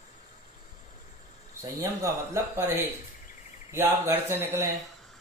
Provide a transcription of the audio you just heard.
संयम का मतलब परहेज, कि आप घर से निकलें।